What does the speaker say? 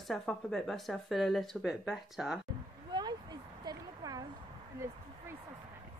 Myself up and make myself feel a little bit better. The wife is dead on the ground and there's three suspects.